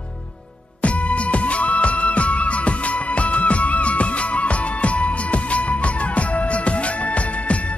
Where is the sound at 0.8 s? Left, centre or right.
Left.